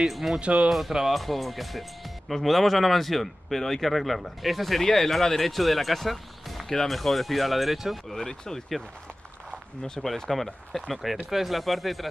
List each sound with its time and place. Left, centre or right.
0.1 s speech: centre
0.4 s speech: right
0.7 s speech: centre
8.3 s speech: centre
10.0 s speech: centre